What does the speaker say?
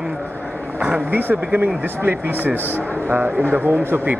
These are becoming display pieces in the homes of people.